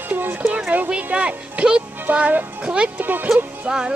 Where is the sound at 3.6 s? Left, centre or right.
Centre.